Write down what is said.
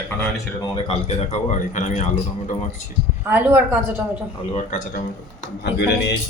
দেখানো হয়নি, সেটা তোমাদের কালকে দেখাবো। আর এখানে আমি আলু টমেটো মাখছি। আলু আর কাঁচা টমেটো। আলু আর কাঁচা টমেটো। ভাত বেড়ে নিয়েছি।